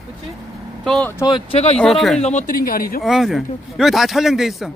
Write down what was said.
그치? 제가 이 사람을 오케이. 넘어뜨린 게 아니죠? 아, 네. 여기 다 촬영돼 있어.